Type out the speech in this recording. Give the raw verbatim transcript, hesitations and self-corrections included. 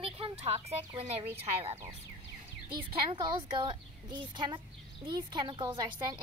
Become toxic when they reach high levels. These chemicals go these chemi- these chemicals are sent